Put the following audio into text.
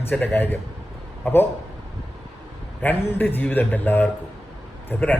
മനുഷ്യന്റെ കാര്യം. അപ്പോൾ രണ്ട് ജീവിതമുണ്ട് എല്ലാവർക്കും. ചിലപ്പോൾ.